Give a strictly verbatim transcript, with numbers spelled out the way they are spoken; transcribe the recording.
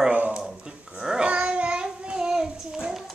Good girl.